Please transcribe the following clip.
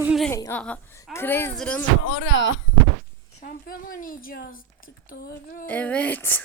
Ne ya? Crazy Run'ın ora. Şampiyon oynayacağız. Doğru. Evet.